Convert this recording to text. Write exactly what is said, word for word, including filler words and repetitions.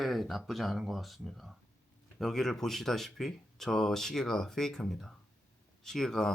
나쁘지 않은 것 같습니다. 여기를 보시다시피 저 시계가 fake입니다. 시계가.